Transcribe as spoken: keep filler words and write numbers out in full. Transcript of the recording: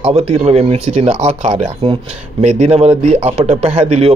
අවතීර්ණ වෙමින් සිටින ආකාරයක් මේ දිනවලදී අපට පැහැදිලිව.